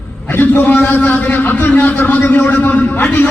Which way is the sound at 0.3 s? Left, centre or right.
Left.